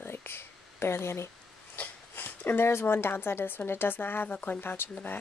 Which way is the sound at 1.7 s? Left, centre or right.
Left.